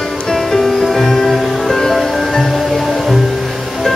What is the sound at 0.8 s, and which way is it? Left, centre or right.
Music, centre.